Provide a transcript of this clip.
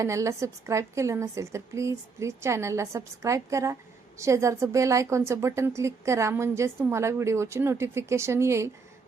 चॅनलला सबस्क्राईब केलं नसेल तर प्लीज प्लीज चॅनलला सबस्क्राईब करा. शेजारचं बेल आयकॉनचं बटन क्लिक करा, म्हणजेच तुम्हाला व्हिडिओची नोटिफिकेशन येईल.